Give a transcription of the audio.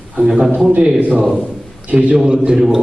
강력한 통제에서 제지적으로 데리고.